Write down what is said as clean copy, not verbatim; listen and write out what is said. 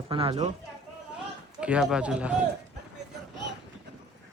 आपण आलो की या बाजूला.